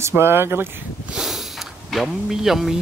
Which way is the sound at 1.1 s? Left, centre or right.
Centre.